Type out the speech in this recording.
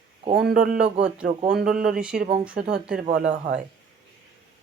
কৌণ্ডিন্য গোত্র কৌণ্ডিন্য ঋষির বংশধরদের বলা হয়।